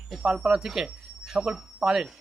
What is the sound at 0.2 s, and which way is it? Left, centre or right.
Speech, centre.